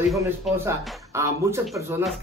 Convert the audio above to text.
Dijo mi esposa, a muchas personas.